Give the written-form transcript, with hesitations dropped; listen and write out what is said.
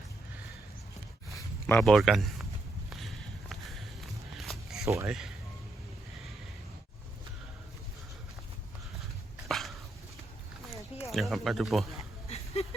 มาโบสถ์กัน สวย เนี่ยครับมาดูโบสถ์